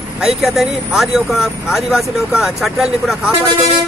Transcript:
ఐక్యతని, ఆదివాసుల యొక్క చట్టాలని కూడా కాపాడుకొని.